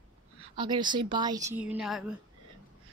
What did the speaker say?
I'm going to say bye to you now.